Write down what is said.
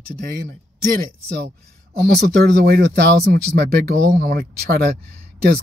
Today, and I did it. So almost a third of the way to 1,000, which is my big goal. I want to try to get as